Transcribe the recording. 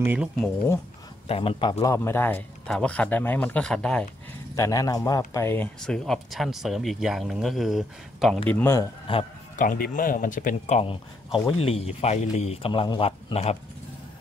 มีลูกหมู แต่มันปรับรอบไม่ได้ ถามว่าขัดได้ไหมมันก็ขัดได้ แต่แนะนำว่าไปซื้อ option เสริมอีกอย่างหนึ่งก็คือกล่อง dimmer นะครับ กล่อง dimmer มันจะเป็นกล่องเอาไว้หรี่ไฟหรี่กำลังวัตต์นะครับ